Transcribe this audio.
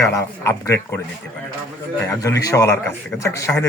Upgrade করে নিতে পারে। হ্যাঁ, একজন রিক্সাওয়ালার কাছ থেকে। যাক, শাহিনের।